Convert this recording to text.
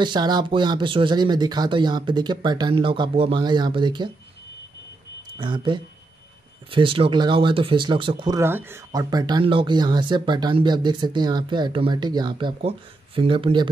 सारा आपको यहाँ पे सोचरी मैं दिखाता हूँ। यहाँ पे देखिए पैटर्न लॉक आपको मांगा, यहाँ पे देखिए यहाँ पे फेस लॉक लगा हुआ है तो फेस लॉक से खुल रहा है, और पैटर्न लॉक यहाँ से पैटर्न भी आप देख सकते हैं यहाँ पे ऑटोमेटिक यहाँ पे आपको फिंगरप्रिंट या फिर।